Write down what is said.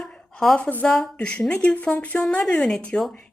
Hafıza, düşünme gibi fonksiyonları da yönetiyor.